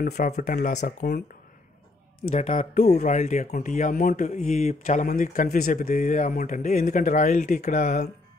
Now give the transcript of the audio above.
Profit and loss account debtor to royalty account. ఈ amount ఈ చాలామందికి కన్ఫ్యూజ్ అయిపోతుంది ఇదే అమౌంట్ అండి. ఎందుకంటే రాయల్టీ ఇక్కడ.